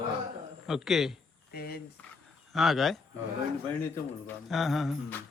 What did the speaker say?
Okay. हा काय? बहिणीचा मुलगा. हां हां हां.